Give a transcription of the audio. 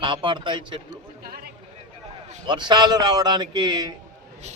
కాపాడతాయి చెట్లు. వర్షాలు రావడానికి.